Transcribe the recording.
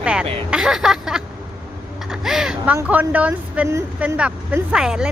8 บางคนโดนเป็นแบบเป็นแสนเลย